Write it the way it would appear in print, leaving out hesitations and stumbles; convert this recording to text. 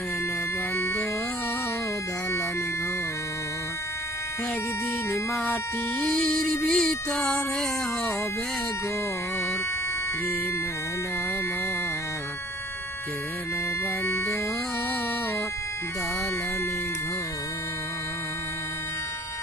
বান্ধ দালান ঘর? একদিন মাটির ভিতরে হবে ঘর রে মন আমার, কেন বান্ধ দালান ঘর?